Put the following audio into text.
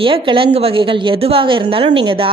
கிழங்கு வகைகள் எதுவாக இருந்தாலும் நீங்கள்.